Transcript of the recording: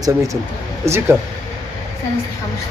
200። እዚ ከ? 3 5።